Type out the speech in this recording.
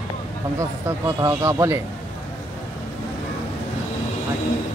ক্ষমতা কথা বলে।